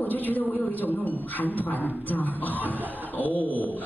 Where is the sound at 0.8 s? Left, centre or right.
Left.